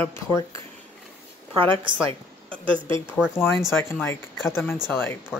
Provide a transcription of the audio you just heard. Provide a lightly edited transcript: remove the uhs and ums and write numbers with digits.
Pork products, like this big pork loin, so I can like cut them into like pork.